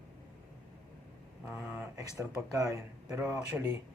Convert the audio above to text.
Extra pagkain. Pero actually,